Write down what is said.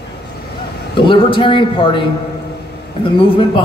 The Libertarian Party and the movement